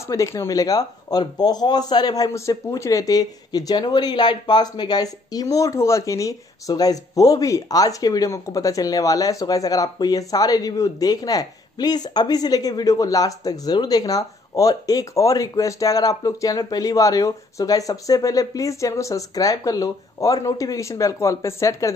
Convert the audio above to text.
में देखने को मिलेगा। और बहुत सारे भाई मुझसे पूछ रहे थे कि जनवरी इलाइट पास में गाइस इमोट होगा कि नहीं। सो गाइस वो भी आज के वीडियो में आपको पता चलने वाला है। सो गाइस अगर आपको ये सारे रिव्यू देखना है प्लीज अभी से लेके वीडियो को लास्ट तक जरूर देखना। और एक और रिक्वेस्ट है, अगर आप लोग चैनल पहली बार आए हो सो गाइस सबसे पहले प्लीज चैनल को सब्सक्राइब कर लो और नोटिफिकेशन बेल को ऑल पे सेट कर।